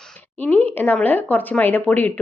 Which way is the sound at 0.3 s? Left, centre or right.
Left.